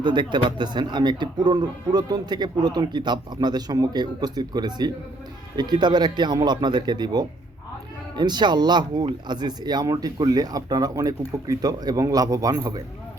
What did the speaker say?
দেখতে পাচ্তেছেন আমি একটি পুরাতন থেকে পুরাতন কিতাব আপনাদের সম্মুখে উপস্থিত করেছি। এই কিতাবের একটি আমল আপনাদেরকে দিব ইনশাআল্লাহুল আজিজ। এই আমলটি করলে আপনারা অনেক উপকৃত এবং লাভবান হবেন।